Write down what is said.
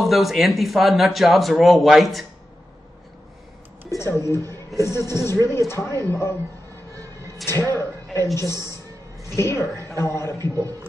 Of those Antifa nut jobs are all white. Tell you is this is really a time of terror and just fear in a lot of people.